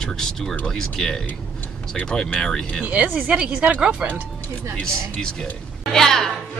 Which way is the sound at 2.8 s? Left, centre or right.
Right.